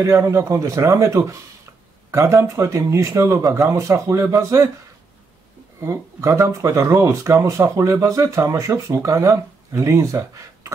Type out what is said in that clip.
არ უნდა ქონდეს, რამე თუ გადამწყვეტი მნიშვნელობა გამოსახულებაზე, გადამწყვეტ როლს გამოსახულებაზე თამაშობს უკანა ლინზა.